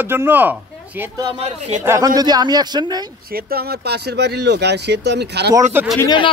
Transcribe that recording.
জন্য। সে তো আমার, এখন যদি আমি অ্যাকশন নেই, সে তো আমার পাশের বাড়ির লোক, আর সে তো আমি খারাপ তোর তো চিনে না।